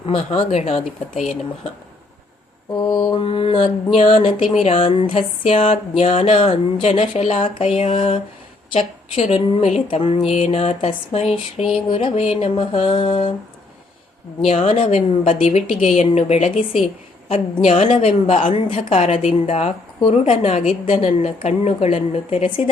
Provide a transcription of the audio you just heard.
ಮಹಾಗಣಾಧಿಪತಯೇ ನಮಃ. ಓಂ ಅಜ್ಞಾನತಿಮಿರಾಂಧಸ್ಯ ಜ್ಞಾನಾಂಜನಶಲಾಕಯ ಚಕ್ಷುರುನ್ಮಿಲಿತಂ ಯೇನ ತಸ್ಮೈ ಶ್ರೀ ಗುರವೇ ನಮಃ. ಜ್ಞಾನವೆಂಬ ದಿವಿಟಿಗೆಯನ್ನು ಬೆಳಗಿಸಿ ಅಜ್ಞಾನವೆಂಬ ಅಂಧಕಾರದಿಂದ ಕುರುಡನಾಗಿದ್ದ ನನ್ನ ಕಣ್ಣುಗಳನ್ನು ತೆರೆಸಿದ.